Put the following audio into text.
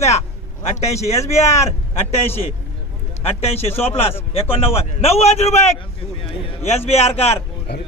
88 SBR 88 88 100 plus 89 90 रुपये SBR car.